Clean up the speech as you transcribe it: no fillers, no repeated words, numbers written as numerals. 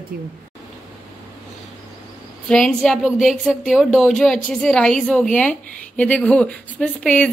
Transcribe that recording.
हूँ। फ्रेंड्स, ये आप लोग देख सकते हो डो जो अच्छे से राइज हो गया है। ये देखो उसमें स्पेस।